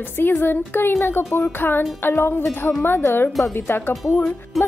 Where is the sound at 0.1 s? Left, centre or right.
Left.